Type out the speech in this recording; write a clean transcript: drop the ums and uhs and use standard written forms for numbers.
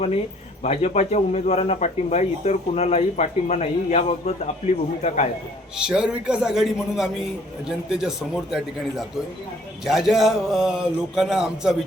भाजपाच्या उमेदवारांना पाठिंबा आहे, इतर कुणालाही पाठिंबा नाही. याबाबत आपली भूमिका काय असेल? शहर विकास आघाडी म्हणून आम्ही जनतेच्या समोर त्या ठिकाणी जातोय. ज्या ज्या लोकांना आमचा